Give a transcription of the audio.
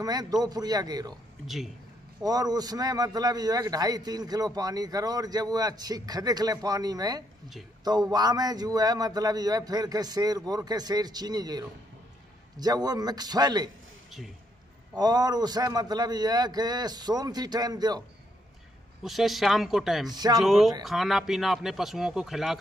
में 2 पुरिया गेरो जी। और उसमें मतलब ये है 2.5-3 किलो पानी करो, और जब वो अच्छी खदिक ले पानी में जी, तो वहाँ में जो है मतलब ये है फिर के सेर गुड़ के सेर चीनी गेरो, जब वो मिक्स हो ले जी, और उसे मतलब यह है कि सोमती टाइम दो उसे शाम को टाइम, जो खाना पीना अपने पशुओं को खिला।